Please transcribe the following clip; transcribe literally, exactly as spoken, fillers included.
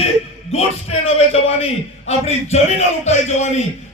Goods train હવે જવાની, આપણી જમીનો લૂંટાઈ જવાની.